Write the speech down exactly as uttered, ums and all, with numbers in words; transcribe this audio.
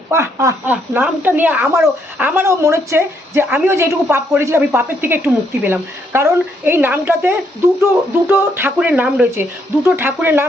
আহ আহ আহ, নামটা নিয়ে আমারও আমারও মনে হচ্ছে যে আমিও যেটুকু পাপ করেছি, আমি পাপের থেকে একটু মুক্তি পেলাম। কারণ এই নামটাতে দুটো দুটো ঠাকুরের নাম রয়েছে, দুটো ঠাকুরের নাম।